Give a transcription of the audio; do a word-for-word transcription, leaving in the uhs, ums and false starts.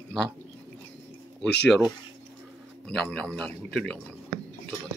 な。美味しいやろ。むにゃむにゃむにゃ言うてるやん、お前も。ちょっと待って。